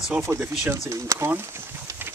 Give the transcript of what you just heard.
Sulfur deficiency in corn.